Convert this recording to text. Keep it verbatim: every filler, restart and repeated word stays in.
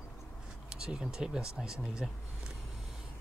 So you can take this nice and easy.